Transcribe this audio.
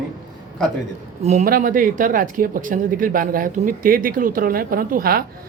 खात्री देतो. मुंब्रामध्ये इतर राजकीय पक्षांचे देखील बॅनर आहे, तुम्ही ते देखील उतरवलं नाही, परंतु हा.